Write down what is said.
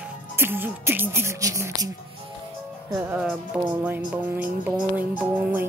Bowling, bowling, bowling, bowling.